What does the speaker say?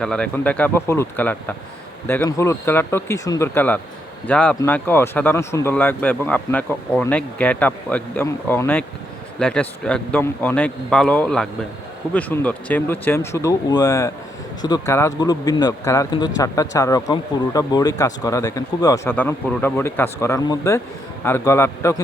Colour. এখন দেখাবো হলুদ কালারটা। দেখেন হলুদ কালারটাও কি সুন্দর কালার, যা আপনাকে অসাধারণ সুন্দর লাগবে এবং আপনাকে অনেক গেট আপ, একদম অনেক লেটেস্ট, একদম অনেক ভালো লাগবে, খুবই সুন্দর। Same to same, শুধু কালারগুলো ভিন্ন কালার, কিন্তু চারটা চার রকম, পুরোটা বডি কাজ করা। দেখেন খুবই অসাধারণ, পুরোটা বডি কাজ করার মধ্যে। আর গলারটাও।